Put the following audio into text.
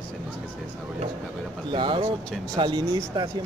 En los que se desarrolla su carrera a partir de los 80. Salinista.